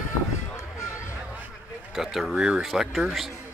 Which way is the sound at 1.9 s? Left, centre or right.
Centre.